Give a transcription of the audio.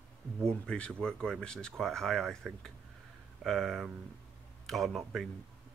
One piece of work going missing is quite high, I think, or not being.